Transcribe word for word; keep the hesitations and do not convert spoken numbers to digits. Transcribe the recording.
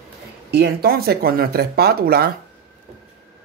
Y entonces con nuestra espátula.